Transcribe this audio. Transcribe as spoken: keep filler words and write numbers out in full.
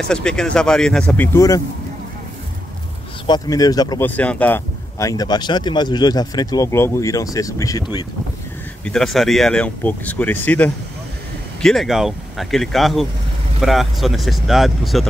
Essas pequenas avarias nessa pintura. Os quatro pneus dá para você andar ainda bastante, mas os dois na frente logo logo irão ser substituídos. Vidraçaria ela é um pouco escurecida. Que legal, aquele carro para sua necessidade, para o seu trabalho.